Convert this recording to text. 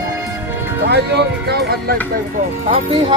Tayo, ikaw, ang lifetime ko. Happy,